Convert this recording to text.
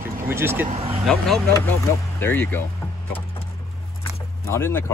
Can we just get, nope, nope, nope, nope, nope. There you go. Go. Not in the car.